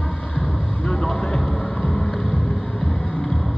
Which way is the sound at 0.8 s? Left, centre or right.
Centre.